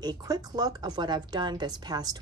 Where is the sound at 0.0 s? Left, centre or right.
Centre.